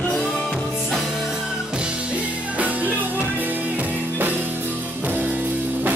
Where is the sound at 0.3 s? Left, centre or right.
Centre.